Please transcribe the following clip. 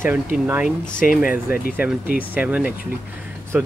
79, same as the D77 actually. So.